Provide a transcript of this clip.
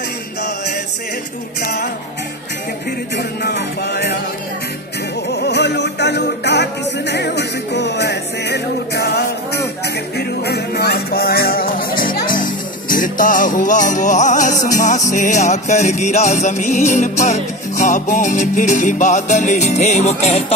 परिंदा ऐसे टूटा कि फिर जुड़ ना पाया। ओ लूटा लूटा किसने उसको ऐसे लूटा कि फिर उड़ ना पाया। गिरता हुआ वो आसमां से आकर गिरा जमीन पर, ख्वाबों में फिर भी बादल ही थे वो कहता।